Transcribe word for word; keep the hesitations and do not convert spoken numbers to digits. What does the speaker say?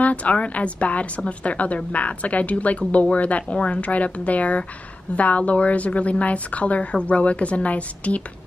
Mattes aren't as bad as some of their other mattes. Like I do like Lore, that orange right up there. Valor is a really nice color. Heroic is a nice deep